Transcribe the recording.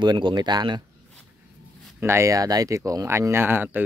Vườn của người ta nữa. Này đây thì cũng anh từ.